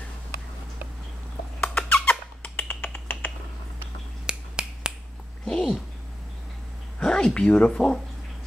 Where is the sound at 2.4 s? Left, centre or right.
Left.